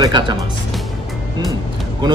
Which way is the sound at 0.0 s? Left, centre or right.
Centre.